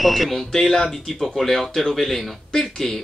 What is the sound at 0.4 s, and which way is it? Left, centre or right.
Speech, centre.